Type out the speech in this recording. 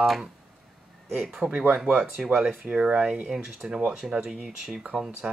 It probably won't work too well if you're interested in watching other YouTube content.